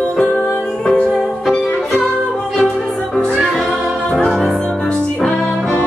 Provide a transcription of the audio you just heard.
Na lirze, chwała na wysokości, chwała na wysokości, a.